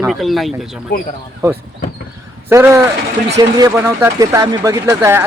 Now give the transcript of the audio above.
Chemical नाही त्याच्यामध्ये. हो सर. सर, तुम्ही सेंद्रिय बनवतात ते तर आम्ही बघितलंच आहे.